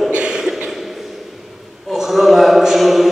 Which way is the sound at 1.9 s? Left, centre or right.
Centre.